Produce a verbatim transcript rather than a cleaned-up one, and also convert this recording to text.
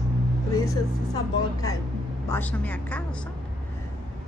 Por isso essa bola cai, baixa na minha cara, sabe?